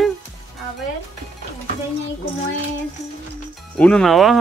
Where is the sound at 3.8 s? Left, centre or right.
Centre.